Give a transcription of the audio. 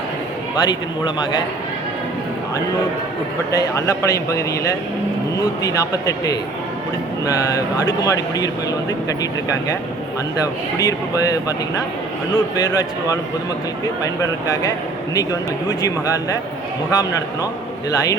வாரியத்தின் மூலமாக அன்னூர் உட்பட்ட அல்லப்பாளையம் பகுதியில் 348 அடுக்குமாடி குடியிருப்புகள் வந்து கட்டிகிட்டு இருக்காங்க. அந்த குடியிருப்பு பார்த்திங்கன்னா அன்னூர் பேரூராட்சியில் வாழும் பொதுமக்களுக்கு பயன்பெறதுக்காக இன்றைக்கி வந்து யூஜி மகாலில் முகாம் நடத்தினோம். இதில்